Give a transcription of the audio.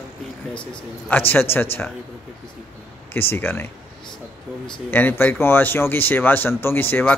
अच्छा अच्छा अच्छा, किसी का नहीं, यानी परिक्रमावासियों की सेवा, संतों की सेवा।